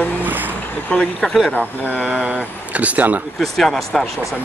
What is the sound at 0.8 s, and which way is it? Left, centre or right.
Speech, centre.